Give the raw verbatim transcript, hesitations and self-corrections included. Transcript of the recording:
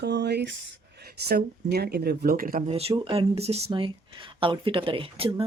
Guys, so ഞാൻ ഇന്നൊരു vlog എടുക്കാമെന്ന് വെച്ചു, and this is my outfit of the day.